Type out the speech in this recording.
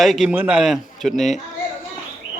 กี่หมื่นได้เนี่ยชุดนี้